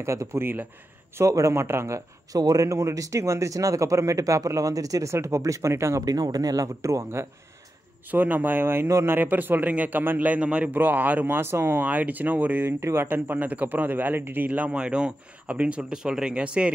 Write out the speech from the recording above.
எனக்கு அது புரியல. ஸோ விட மாட்றாங்க. ஸோ ஒரு 2-3 டிஸ்ட்ரிக் வந்துருச்சுன்னா அதுக்கப்புறமேட்டு பேப்பரில் வந்துருச்சு, ரிசல்ட் பப்ளிஷ் பண்ணிட்டாங்க அப்படின்னா உடனே எல்லாம் விட்டுருவாங்க. ஸோ நம்ம இன்னொரு நிறைய பேர் சொல்கிறீங்க கமெண்டில், இந்த மாதிரி ப்ரோ 6 மாதம் ஆயிடுச்சுன்னா ஒரு இன்டர்வியூ அட்டன் பண்ணதுக்கப்புறம் அது வேலிடிட்டி இல்லாமல் ஆகிடும் அப்படின்னு சொல்லிட்டு சொல்கிறீங்க. சரி.